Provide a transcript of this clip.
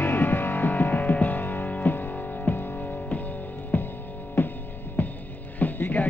You got.